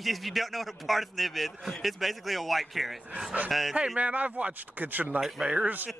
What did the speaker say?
If you don't know what a parsnip is, it's basically a white carrot. Hey man, I've watched Kitchen Nightmares.